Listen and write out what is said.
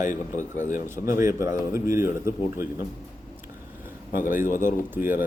கொண்டிருக்கிறது என்று சொன்ன நிறைய பேர் அதை வந்து வீடியோ எடுத்து போட்டிருக்கணும். மக்களை, இது வந்து ஒரு துயர.